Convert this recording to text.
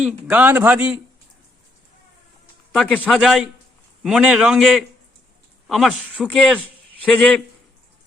গান ভাদি, তাকে সাজাই মনের রঙে, আমার সুখের সেজে।